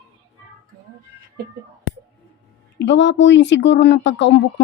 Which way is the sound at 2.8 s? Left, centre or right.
Left.